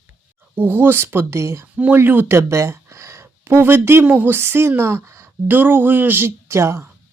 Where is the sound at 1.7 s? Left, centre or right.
Centre.